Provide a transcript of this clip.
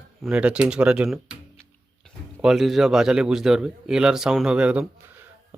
মানে এটা চেঞ্জ করার জন্য। কোয়ালিটিটা বাজালে বুঝতে পারবে। এলআর সাউন্ড হবে একদম।